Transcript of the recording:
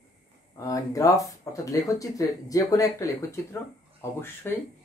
Graph অর্থাৎ লেখচিত্রের যে কোনো একটা লেখচিত্র অবশ্যই।